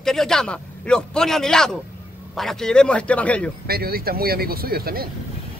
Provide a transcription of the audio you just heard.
Que Dios llama, los pone a mi lado para que llevemos este evangelio. Periodistas muy amigos suyos también.